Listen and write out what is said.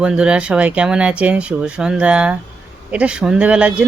বন্ধুরা, সবাই কেমন আছেন? শুভ সন্ধ্যা। এটা সন্ধেবেলার জন্য।